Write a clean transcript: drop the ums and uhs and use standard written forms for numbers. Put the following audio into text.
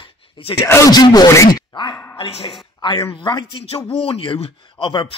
It says urgent warning, right? And it says, I am writing to warn you of a